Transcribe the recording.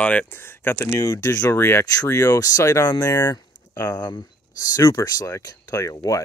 Got it. Got the new Digital React Trio sight on there. Super slick, tell you what.